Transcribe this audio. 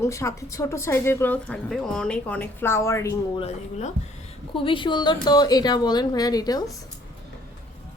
সাথে ছোট সাইজেরগুলোও থাকবে। অনেক অনেক ফ্লাওয়ার রিংগুলো যেগুলো খুবই সুন্দর। তো এটা বলেন ভাইয়া ডিটেলস।